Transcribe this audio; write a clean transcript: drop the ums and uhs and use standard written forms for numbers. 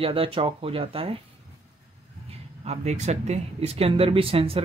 ज़्यादा चौक हो जाता है। आप देख सकते हैं इसके अंदर भी सेंसर।